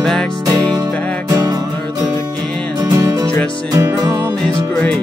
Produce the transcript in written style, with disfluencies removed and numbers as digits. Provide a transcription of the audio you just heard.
Backstage, back on earth again. The dressing room is great.